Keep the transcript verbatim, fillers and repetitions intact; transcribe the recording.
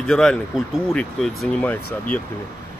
Федеральной культуре, кто это занимается объектами.